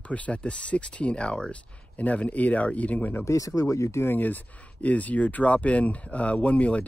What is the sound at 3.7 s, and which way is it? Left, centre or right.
Speech, left.